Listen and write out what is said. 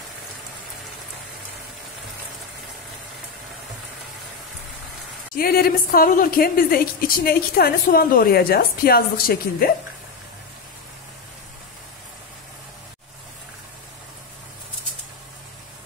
Ciğerlerimiz kavrulurken biz de içine 2 tane soğan doğrayacağız piyazlık şekilde.